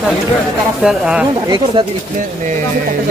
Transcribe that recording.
Sir, एक साथ इतने।